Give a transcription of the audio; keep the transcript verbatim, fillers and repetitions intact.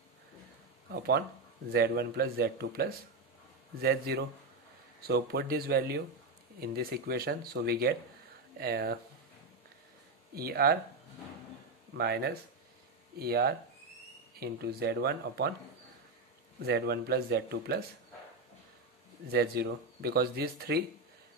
Upon Z one plus Z two plus Z zero. So put this value in this equation, so we get uh, E R minus E R into Z one upon Z one plus Z two plus Z zero, because these three.